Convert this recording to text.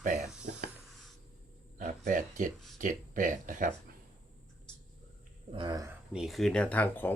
8 8778 นะครับ นี่คือแนวทางของ